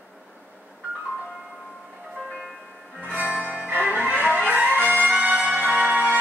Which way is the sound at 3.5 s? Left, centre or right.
Right.